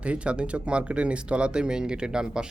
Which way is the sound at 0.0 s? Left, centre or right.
Right.